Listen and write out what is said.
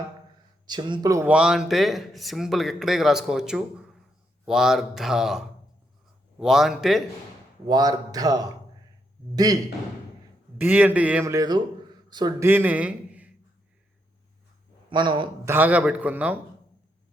Simple వా అంటే సింపుల్గా ఇక్కడే రాసుకోవచ్చు, వార్ధ. వా అంటే వార్ధ. డి, డి అంటే ఏం లేదు. సో డీని మనం దాగా పెట్టుకుందాం.